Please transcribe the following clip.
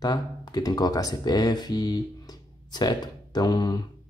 tá? Porque tem que colocar CPF, certo? Então,